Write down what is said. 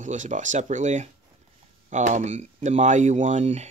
Those about separately. The Mayu one